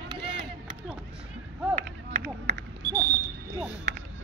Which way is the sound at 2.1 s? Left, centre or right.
Right.